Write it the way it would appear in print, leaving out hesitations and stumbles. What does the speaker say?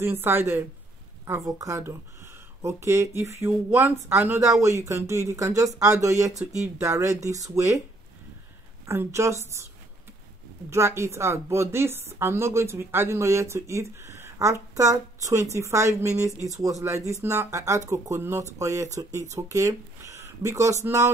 Inside the avocado. Okay, if you want another way you can do it, you can just add oil to it direct this way and just dry it out. But this, I'm not going to be adding oil to it. After 25 minutes, it was like this. Now I add coconut oil to it, okay, because now